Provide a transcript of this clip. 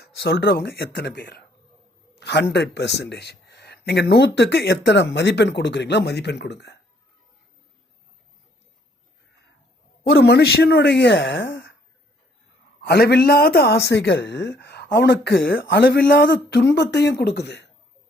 சொல்கிறவங்க எத்தனை பேர்? 100%. நீங்கள் 100க்கு எத்தனை மதிப்பெண் கொடுக்குறீங்களோ மதிப்பெண் கொடுங்க. ஒரு மனுஷனுடைய அளவில்லாத ஆசைகள் அவனுக்கு அளவில்லாத துன்பத்தையும் கொடுக்குது.